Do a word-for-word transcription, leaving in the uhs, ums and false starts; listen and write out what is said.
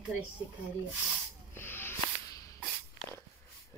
Красикарета.